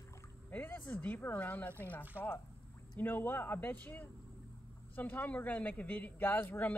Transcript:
Maybe this is deeper around that thing than I thought. You know what? I bet you sometime we're gonna make a video, guys. We're gonna